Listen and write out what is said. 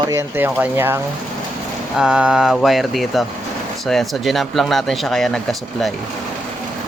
Kuryente yung kanyang wire dito. So yan, so jinump lang natin siya kaya nagka-supply.